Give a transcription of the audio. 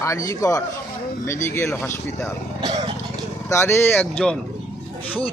RG Kar medical hospital, তারই একজন।